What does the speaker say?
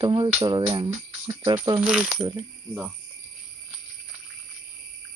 കുതിച്ചോളൂ തേങ്ങ. എപ്പോഴെപ്പോഴും കുതിക്കൂല. ഉണ്ടോ?